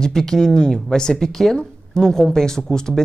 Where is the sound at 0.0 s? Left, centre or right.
Centre.